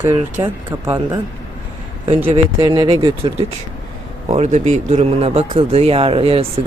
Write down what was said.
Çıkarırken kapandan önce veterinere götürdük. Orada bir durumuna bakıldı. Yarası.